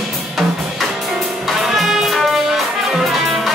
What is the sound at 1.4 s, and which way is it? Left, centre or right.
Music, centre.